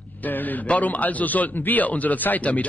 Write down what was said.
Warum also sollten wir unsere Zeit damit